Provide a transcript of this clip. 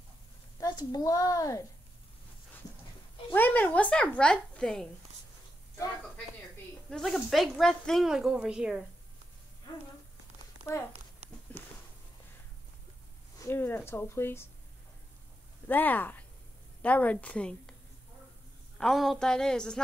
That's blood. Wait a minute, what's that red thing? Jonah, quit picking your feet. There's like a big red thing like over here. I don't know. Where? Give me that toe, please. That red thing. I don't know what that is. It's not.